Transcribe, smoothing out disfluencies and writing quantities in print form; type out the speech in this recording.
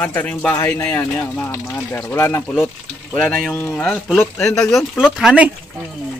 Hunter, yung bahay na yan, mga hunter, wala nang pulot. Wala na yung pulot, ayun tawag yun, pulot, honey.